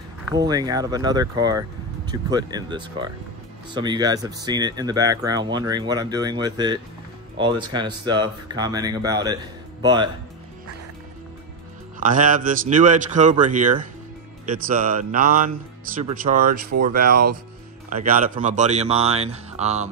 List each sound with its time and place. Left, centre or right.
0.3 s speech: centre
12.0 s speech: right